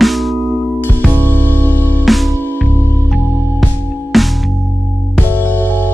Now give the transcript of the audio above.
(no speech)